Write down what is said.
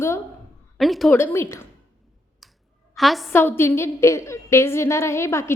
आणि थोडं मीठ. हा south Indian taste देणार आहे. बाकी.